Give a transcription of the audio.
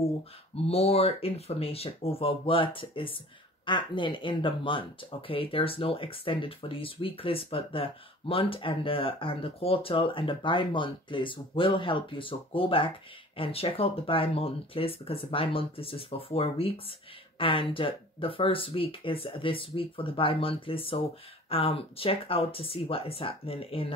More information over what is happening in the month. Okay, there's no extended for these weeklies, but the month and the quarter and the bi-monthlies will help you. So go back and check out the bi-monthlies, because the bi-monthlies is for 4 weeks, and the first week is this week for the bi-monthly. So check out to see what is happening in